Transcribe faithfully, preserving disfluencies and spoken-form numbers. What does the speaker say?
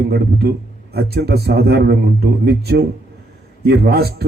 గడుపుతూ, అత్యంత సాధారణంగా ఉంటూ, నిత్యం ఈ రాష్ట్ర.